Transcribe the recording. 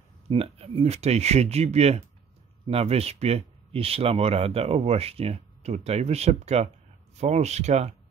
W tej siedzibie na wyspie Islamorada. O właśnie tutaj, wysepka wąska.